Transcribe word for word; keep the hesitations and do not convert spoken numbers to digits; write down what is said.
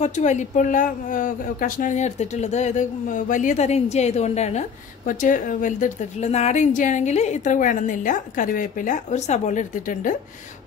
കുറച്ച് വലിപ്പമുള്ള കഷ്ണമാണ് ഞാൻ എടുത്തിട്ടുള്ളത്. ഇത് വലിയ തരം ഇഞ്ചി ആയതുകൊണ്ടാണ് കുറച്ച് വലുതെടുത്തിട്ടുള്ളത്. നാടൻ ഇഞ്ചിയാണെങ്കിൽ ഇത്ര വേണമെന്നില്ല. കറിവേപ്പില, ഒരു സബോള എടുത്തിട്ടുണ്ട്.